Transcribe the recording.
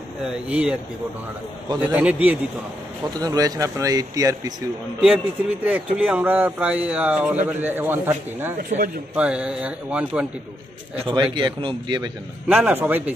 এই আর কি ঘটনাটা, তাই দিয়ে দিত না। কতজন রয়েছেন আপনারা এই টিআরপিসি? টিআরপিসির ভিতরে অ্যাকচুয়ালি আমরা প্রায় 130 না, হয় 122। সবাই কি এখনো দিয়ে পেয়েছেন না? না না, সবাই।